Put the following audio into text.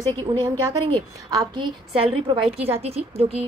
कि उन्हें हम क्या करेंगे, आपकी सैलरी प्रोवाइड की जाती थी जो कि।